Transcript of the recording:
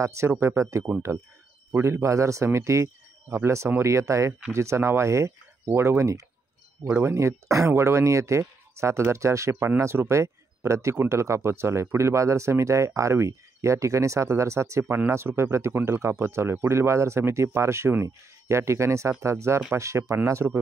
700 रुपये प्रति क्विंटल. पुढील बाजार समिती आपल्यासमोर येत आहे, जिचं नाव आहे वडवणी. वडवणी येथे 7450 रुपये प्रति क्विंटल कापूस चालू आहे. पुढील बाजार समिती आहे आर्वी, या ठिकाणी 7750 रुपये प्रति क्विंटल कापूस चालू आहे. पुढील बाजार समिती पारशिवनी, या ठिकाणी 7550 रुपये.